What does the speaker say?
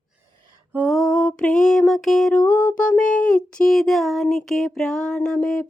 ఓ ప్రేమకే రూపమే ఇచ్చి దానికే ప్రాణమే.